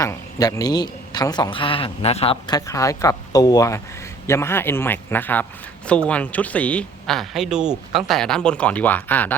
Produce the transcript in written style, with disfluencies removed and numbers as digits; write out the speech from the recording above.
แบบนี้ทั้งสองข้างนะครับ คล้ายๆกับตัว Yamaha NMAX นะครับ ส่วนชุดสีให้ดูตั้งแต่ด้านบนก่อนดีกว่าด้าน